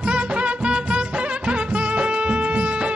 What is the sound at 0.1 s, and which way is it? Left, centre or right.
Music, centre.